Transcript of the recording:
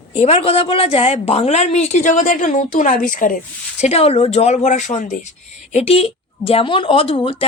এবার কথা বলা যায় বাংলার মিষ্টি জগতে একটা নতুন আবিষ্কারের, সেটা হলো জল ভরা সন্দেশ। এটি যেমন অদ্ভুত।